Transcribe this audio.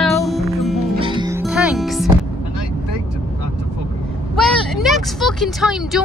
Thanks. And I begged him not to fucking. Well, next fucking time, don't.